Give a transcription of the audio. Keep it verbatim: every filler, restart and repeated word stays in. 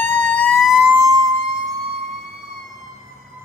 (no speech)